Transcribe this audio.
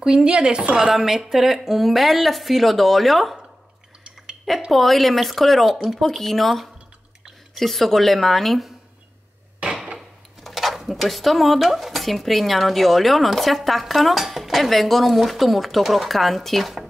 Quindi adesso vado a mettere un bel filo d'olio e poi le mescolerò un pochino stesso con le mani. In questo modo si impregnano di olio, non si attaccano e vengono molto molto croccanti.